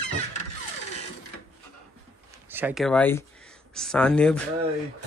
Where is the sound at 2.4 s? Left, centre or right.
Centre.